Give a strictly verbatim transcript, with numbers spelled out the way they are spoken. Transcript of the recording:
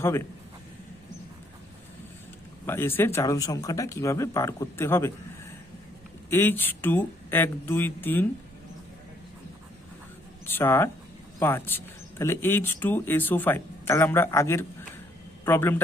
হবে বা এস এর জারণ সংখ্যাটা কিভাবে বার করতে হবে। এইচ টু এক দুই তিন চার পাঁচ, তাহলে H two S O five. তাহলে আমরা আগের প্রবলেমটা।